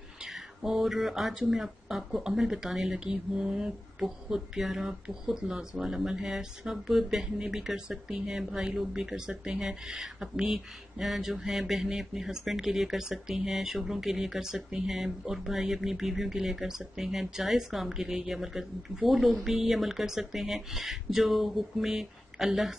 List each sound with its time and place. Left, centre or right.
0.6 s mantra: centre
1.5 s speech: centre
7.3 s speech: centre